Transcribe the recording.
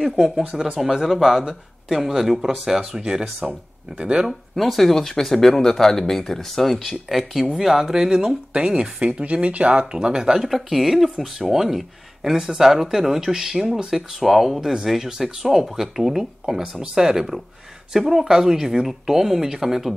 E com concentração mais elevada, temos ali o processo de ereção. Entenderam? Não sei se vocês perceberam um detalhe bem interessante, é que o Viagra ele não tem efeito de imediato. Na verdade, para que ele funcione, é necessário ter antes o estímulo sexual, o desejo sexual, porque tudo começa no cérebro. Se por um acaso o indivíduo toma um medicamento